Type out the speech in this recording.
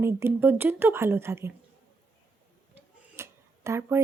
অনেক দিন পর্যন্ত ভালো থাকে। তারপরে।